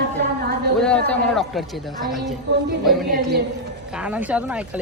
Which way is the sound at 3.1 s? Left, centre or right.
Right.